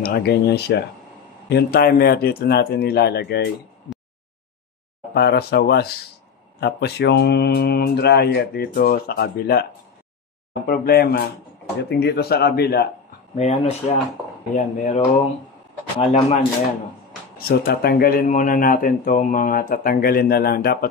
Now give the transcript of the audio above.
Nakaganyan siya. Yung timer dito natin ilalagay para sa wash. Tapos yung dryer dito sa kabila. Ang problema, dating dito sa kabila, may ano siya. Ayan, merong malaman. Ayan, oh. So tatanggalin muna natin to mga tatanggalin na lang. Dapat